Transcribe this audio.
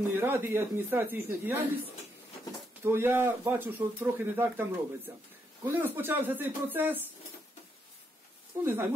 Ради і адміністрації їхня діяльність, то я бачу, що трохи не так там робиться. Коли розпочався цей процес, ну не знаю,